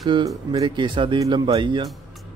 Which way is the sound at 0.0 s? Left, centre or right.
Centre.